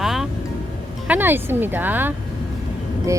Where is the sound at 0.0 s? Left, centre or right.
Centre.